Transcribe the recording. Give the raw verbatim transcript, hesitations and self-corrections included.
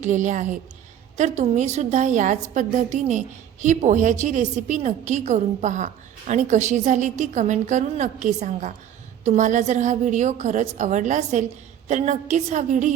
पिकलेले आहेत. तर तुम्हीसुद्धा याच पद्धतीने ही पोह्याची रेसिपी नक्की करून पहा आणि कशी झाली ती कमेंट करून नक्की सांगा. तुम्हाला जर हा व्हिडिओ खरंच आवडला असेल तर नक्कीच हा व्हिडिओ.